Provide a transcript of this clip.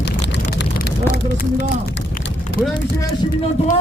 자, 그렇습니다. 고양시의 12년 동안.